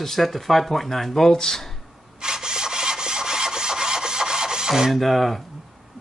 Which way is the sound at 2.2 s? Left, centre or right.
Centre.